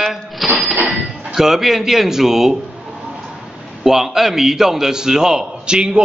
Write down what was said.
可变电阻往 M 移动的时候，经过。